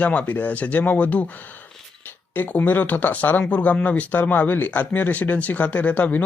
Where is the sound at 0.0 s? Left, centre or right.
Centre.